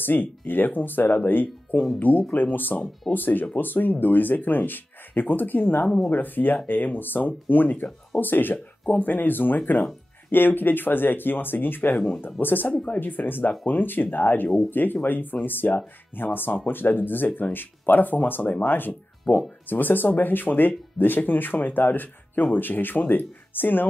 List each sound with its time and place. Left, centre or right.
0.0 s speech: left
12.7 s speech: left
13.0 s speech: left